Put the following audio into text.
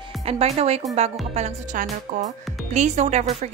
And by the way, kung bago ka pa lang sa channel ko, please don't ever forget